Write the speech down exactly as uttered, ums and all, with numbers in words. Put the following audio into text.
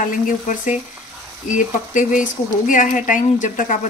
डालेंगे ऊपर से। ये पकते हुए इसको हो गया है टाइम। जब तक आप।